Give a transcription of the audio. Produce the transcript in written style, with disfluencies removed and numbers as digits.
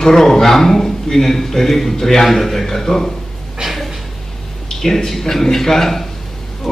Νεκρό γάμο που είναι περίπου 30% και έτσι κανονικά.